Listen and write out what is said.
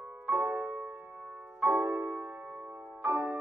(no speech)